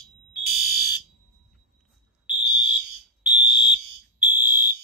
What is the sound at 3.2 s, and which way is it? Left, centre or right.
Fire alarm, centre.